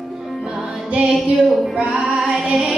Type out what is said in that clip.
Monday through Friday.